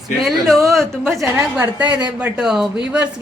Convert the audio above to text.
Smell ತುಂಬಾ ಚೆನ್ನಾಗಿ ಬರ್ತಾ ಇದೆ, ಬಟ್ ವೀವರ್ಸ್.